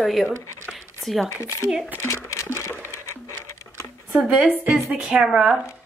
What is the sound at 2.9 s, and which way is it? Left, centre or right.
Music, left.